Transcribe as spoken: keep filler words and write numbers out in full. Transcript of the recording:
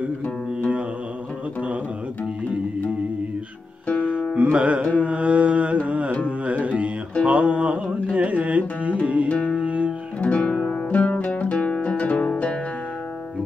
Dünyada bir meyhanedir.